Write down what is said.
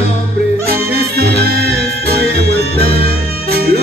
Hombre, esta vez voy a aguantar.